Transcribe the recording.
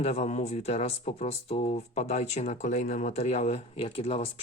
Będę Wam mówił teraz, po prostu wpadajcie na kolejne materiały, jakie dla Was.